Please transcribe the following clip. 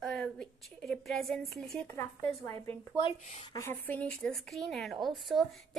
which represents Little Crafter's Vibrant World. I have finished the screen, and also